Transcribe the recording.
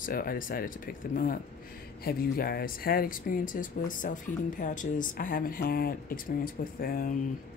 So I decided to pick them up. Have you guys had experiences with self-heating patches? I haven't had experience with them.